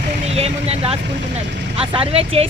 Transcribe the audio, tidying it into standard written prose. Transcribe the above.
ఏముందని రాసుకుంటున్నారు. ఆ సర్వే చేసి.